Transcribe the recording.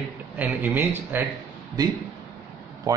An image at the point.